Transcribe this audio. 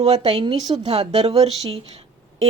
पूर्वाताईंनीसुद्धा दरवर्षी.